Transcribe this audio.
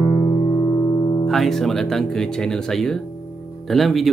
Hai, selamat datang ke channel saya. Dalam video